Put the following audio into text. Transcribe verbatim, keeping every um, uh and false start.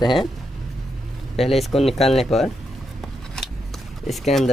हैं। पहले इसको निकालने पर इसके अंदर।